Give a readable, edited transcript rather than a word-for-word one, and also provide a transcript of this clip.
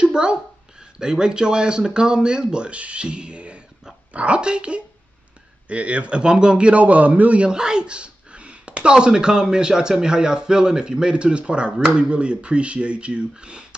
You, bro. They raked your ass in the comments, but shit, I'll take it. If I'm gonna get over 1 million likes. Thoughts in the comments. Y'all tell me how y'all feeling. If you made it to this part, I really, really appreciate you.